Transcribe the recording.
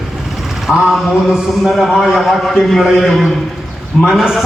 ആ മൂന്ന് സുന്ദരമായ വാക്യങ്ങളെയും മനസ്സ്.